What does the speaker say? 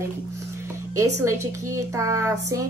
Esse leite aqui tá R$